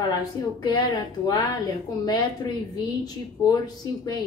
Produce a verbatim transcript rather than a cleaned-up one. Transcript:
Falar assim, eu quero a toalha com metro e vinte por cinquenta.